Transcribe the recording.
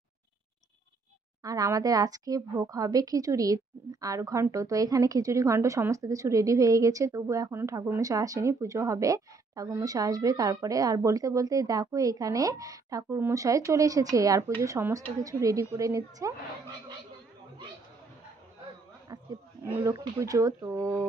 আর আমাদের আজকে ভোগ হবে খিচুড়ি আর ঘন্ট। তো এখানে খিচুড়ি ঘন্ট সমস্ত কিছু রেডি হয়ে গেছে, তবু এখনও ঠাকুরমশাই আসেনি, পুজো হবে, ঠাকুরমশাই আসবে তারপরে। আর বলতে বলতে দেখো এখানে ঠাকুরমশাই চলে এসেছে আর পুজোর সমস্ত কিছু রেডি করে নিচ্ছে। আজকে লক্ষ্মী পুজো, তো।